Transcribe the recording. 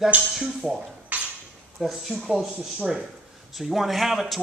That's too far. That's too close to straight. So you want to have it to